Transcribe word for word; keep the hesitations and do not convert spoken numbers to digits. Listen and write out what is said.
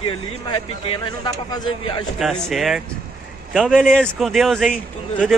Ali, mas é pequeno, aí não dá pra fazer viagem Tá grande, né? certo. Então beleza, com Deus aí. Tudo.